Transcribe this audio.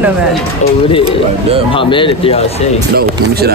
No, man. Oh, what is it? Right there. How many did y'all say? No, let me see that.